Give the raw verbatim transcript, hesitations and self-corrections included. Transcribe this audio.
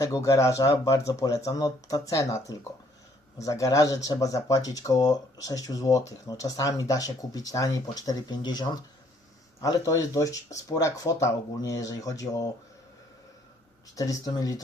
Tego garaża bardzo polecam, no ta cena tylko. Za garaże trzeba zapłacić koło sześciu złotych. No czasami da się kupić taniej po cztery pięćdziesiąt, ale to jest dość spora kwota ogólnie, jeżeli chodzi o czterysta mililitrów.